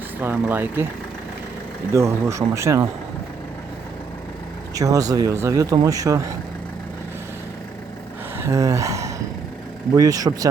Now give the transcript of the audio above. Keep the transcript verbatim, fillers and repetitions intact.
Ставимо лайки. Іду глушу машину. Чого завів? Завів, тому що е, боюсь, щоб ця.